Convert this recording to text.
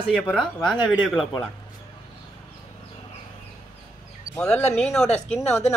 செய்ய போகிறோம். வாங்க வீடியோக்குள்ளே போகலாம். முதல்ல மீனோட ஸ்கின்னை வந்து